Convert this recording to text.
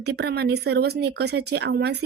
प्रमाणे सर्वच निकषाचे आव्हान.